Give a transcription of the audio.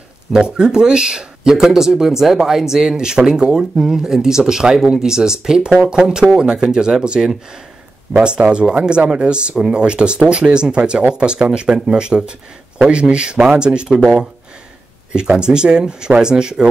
noch übrig. Ihr könnt das übrigens selber einsehen. Ich verlinke unten in dieser Beschreibung dieses PayPal-Konto und dann könnt ihr selber sehen, was da so angesammelt ist und euch das durchlesen, falls ihr auch was gerne spenden möchtet. Freue ich mich wahnsinnig drüber. Ich kann es nicht sehen, ich weiß nicht.